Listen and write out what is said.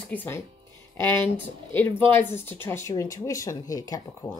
Excuse me. And it advises to trust your intuition here, Capricorn.